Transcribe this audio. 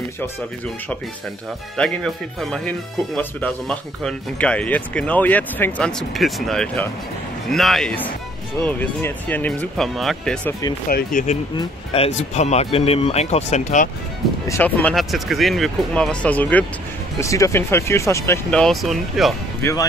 Mich aussah wie so ein Shopping-Center. Da gehen wir auf jeden Fall mal hin, gucken, was wir da so machen können. Und geil, jetzt genau jetzt fängt's an zu pissen, Alter. Nice! So, wir sind jetzt hier in dem Supermarkt. Der ist auf jeden Fall hier hinten. Supermarkt in dem Einkaufscenter. Ich hoffe, man hat's jetzt gesehen. Wir gucken mal, was da so gibt. Es sieht auf jeden Fall vielversprechend aus und ja, wir waren